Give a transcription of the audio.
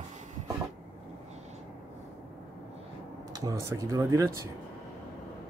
Nossa, aqui pela direitinho.